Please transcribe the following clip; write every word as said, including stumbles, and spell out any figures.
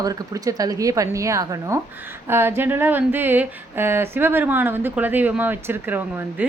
அவருக்கு பிடிச்ச தழுகையே பண்ணியே ஆகணும். ஜென்ரலாக வந்து சிவபெருமானை வந்து குலதெய்வமாக வச்சுருக்கிறவங்க வந்து.